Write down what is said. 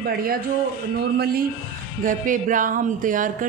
बढ़िया जो नॉर्मली घर पे ब्रा हम तैयार कर।